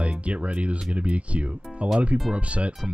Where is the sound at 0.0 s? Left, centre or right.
Right.